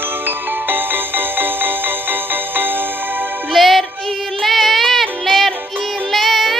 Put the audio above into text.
Lir ilir, lir ilir.